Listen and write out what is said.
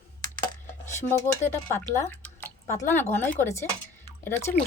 সম্ভবত এটা পাতলা পাতলা না ঘনই করেছে। এটা হচ্ছে।